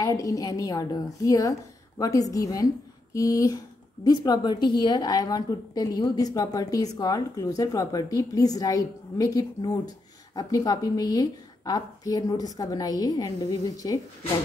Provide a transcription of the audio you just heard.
Add in any order. Here what is given कि this property, here I want to tell you this property is called closure property. Please write, make it notes. अपनी copy में ये आप fair notes इसका बनाइए and we will check.